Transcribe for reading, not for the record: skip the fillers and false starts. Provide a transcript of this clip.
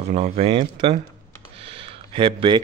9,90. Rebeca.